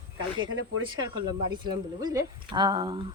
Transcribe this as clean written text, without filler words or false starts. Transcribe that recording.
কালকে এখানে পরিষ্কার করলাম, বাড়ি ছিলাম বলে, বুঝলে? ও।